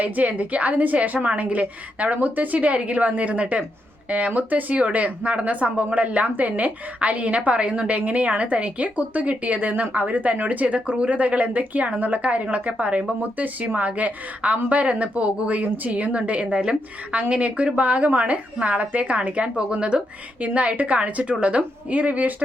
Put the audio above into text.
വൈജയന്തിക്ക്. അതിനുശേഷമാണെങ്കിൽ നമ്മുടെ മുത്തശ്ശിയുടെ അരികിൽ വന്നിരുന്നിട്ട് മുത്തശ്ശിയോട് നടന്ന സംഭവങ്ങളെല്ലാം തന്നെ അലീന പറയുന്നുണ്ട്. എങ്ങനെയാണ് തനിക്ക് കുത്തു കിട്ടിയതെന്നും അവർ തന്നോട് ചെയ്ത ക്രൂരതകൾ എന്തൊക്കെയാണെന്നുള്ള കാര്യങ്ങളൊക്കെ പറയുമ്പോൾ മുത്തശ്ശിയുമാകെ അമ്പരന്ന് പോകുകയും ചെയ്യുന്നുണ്ട്. എന്തായാലും അങ്ങനെയൊക്കെ ഒരു ഭാഗമാണ് നാളത്തെ കാണിക്കാൻ പോകുന്നതും ഇന്നായിട്ട് കാണിച്ചിട്ടുള്ളതും. ഈ റിവ്യൂ.